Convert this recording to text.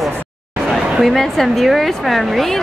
We met some viewers from Reno.